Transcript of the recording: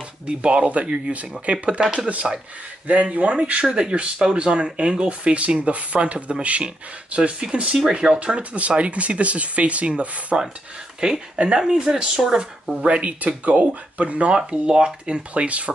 The bottle that you're using. Okay, put that to the side. Then you want to make sure that your spout is on an angle facing the front of the machine. So if you can see right here, I'll turn it to the side, you can see this is facing the front. Okay, and that means that it's sort of ready to go, but not locked in place for